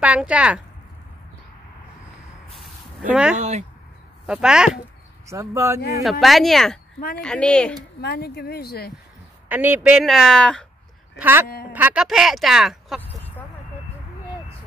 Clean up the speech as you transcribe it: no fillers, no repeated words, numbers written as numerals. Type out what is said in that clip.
ปังจ้า มา ป๊าป๊า Sabani. สปาเนี่ย อันนี้ Meine Gemüse. อันนี้เป็นผักกระแพะจ้า